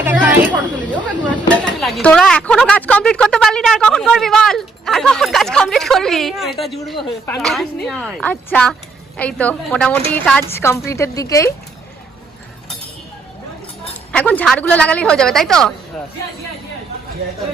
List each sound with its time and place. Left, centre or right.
0.0 s chatter: centre
0.9 s a woman's voice: centre
14.1 s speech: centre